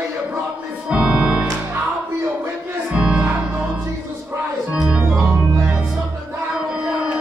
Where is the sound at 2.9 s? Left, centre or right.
Centre.